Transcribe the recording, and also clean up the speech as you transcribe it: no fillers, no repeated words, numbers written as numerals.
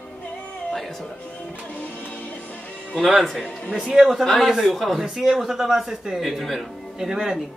Ah, ya sobra. Con avance. Me sigue gustando más. Ya se dibujado. Me sigue gustando más este. El primero. El primer ending.